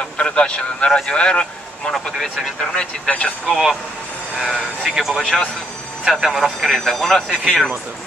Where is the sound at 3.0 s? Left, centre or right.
Left.